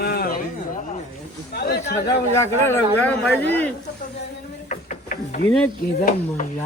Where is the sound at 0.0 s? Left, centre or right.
Left.